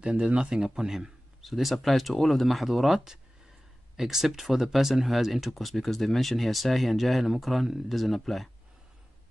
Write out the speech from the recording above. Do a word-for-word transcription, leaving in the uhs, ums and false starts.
Then there's nothing upon him. So this applies to all of the mahdhurat except for the person who has intercourse, because they mentioned here sahi and jahil and mukran, it doesn't apply.